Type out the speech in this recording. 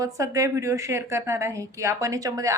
सगळे video share करणार आहे की आपण याच्यामध्ये.